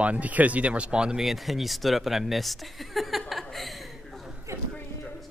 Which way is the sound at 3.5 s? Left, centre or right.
Centre.